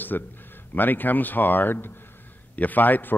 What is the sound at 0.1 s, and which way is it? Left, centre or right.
A man's voice, left.